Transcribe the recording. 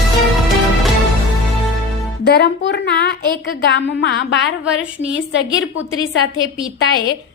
ધરમપુરના એક ગામમાં 12 વર્ષની સગીર પુત્રી સાથે પિતાએ